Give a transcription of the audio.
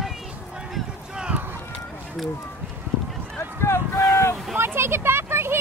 Let's go, girls! Come on, take it back right here.